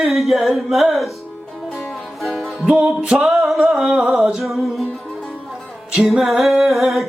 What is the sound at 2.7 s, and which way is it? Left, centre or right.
Music, centre.